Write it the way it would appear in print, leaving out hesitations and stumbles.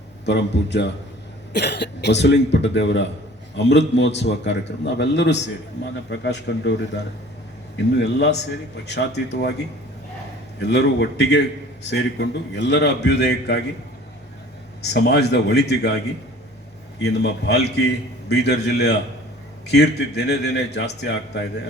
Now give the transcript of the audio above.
ಪರಮ ಪೂಜ್ಯ ಬಸವಲಿಂಗ ಪಟ್ಟದೇವರ ಅಮೃತ್ ಮಹೋತ್ಸವ ಕಾರ್ಯಕ್ರಮ ನಾವೆಲ್ಲರೂ ಸೇರಿ, ಮಾನ್ಯ ಪ್ರಕಾಶ್ ಖಂಡ್ರೆಯವರಿದ್ದಾರೆ, ಇನ್ನೂ ಎಲ್ಲ ಸೇರಿ ಪಕ್ಷಾತೀತವಾಗಿ ಎಲ್ಲರೂ ಒಟ್ಟಿಗೆ ಸೇರಿಕೊಂಡು ಎಲ್ಲರ ಅಭ್ಯುದಯಕ್ಕಾಗಿ, ಸಮಾಜದ ಒಳಿತಿಗಾಗಿ ಈ ನಮ್ಮ ಭಾಲ್ಕಿ ಬೀದರ್ ಜಿಲ್ಲೆಯ ಕೀರ್ತಿ ದಿನೇ ದಿನೇ ಜಾಸ್ತಿ ಆಗ್ತಾ ಇದೆ.